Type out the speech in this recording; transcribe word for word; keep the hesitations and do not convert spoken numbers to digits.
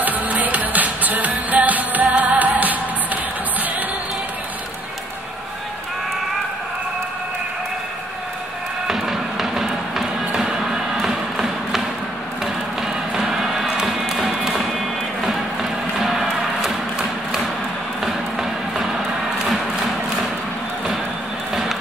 The makeup, turn down the lights. I'm standing naked.